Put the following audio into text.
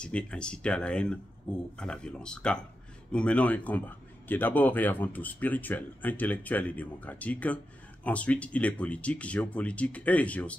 À inciter à la haine ou à la violence. Car nous menons un combat qui est d'abord et avant tout spirituel, intellectuel et démocratique. Ensuite, il est politique, géopolitique et géostratégique.